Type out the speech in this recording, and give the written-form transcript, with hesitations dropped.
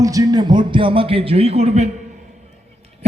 চিহ্নে ভোট দিয়ে আমাকে জয়ী করবেন।